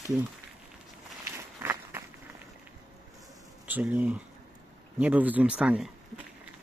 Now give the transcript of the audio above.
Czyli nie był w złym stanie.